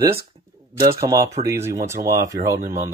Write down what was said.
This does come off pretty easy once in a while if you're holding him on